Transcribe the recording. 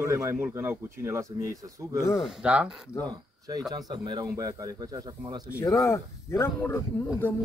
Nu le mai mult că n-au cu cine, lasă-mi ei să sugă. Da? Da? Da. Și aici în sat mai era un băiat care făcea și acum lasă-mi ei să sugă. Era mult, mult de mult.